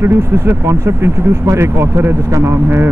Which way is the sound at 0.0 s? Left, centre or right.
Right.